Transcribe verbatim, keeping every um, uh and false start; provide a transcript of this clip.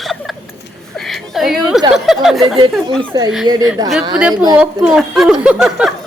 ಅಯ್ಯೋ. ಚಪ್ಪಲಿ ದೆಪ್ಪು ಸೈಯಡೆ. ದೆಪ್ಪು ದೆಪ್ಪು, ಒಕ್ಕು ಒಕ್ಕು.